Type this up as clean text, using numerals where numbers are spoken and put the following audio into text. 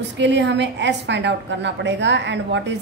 उसके लिए हमें S find out करना पड़ेगा। And what is